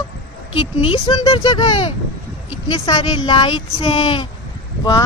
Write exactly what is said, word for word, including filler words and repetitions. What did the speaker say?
कितनी सुंदर जगह है, इतने सारे लाइट्स हैं। वाह।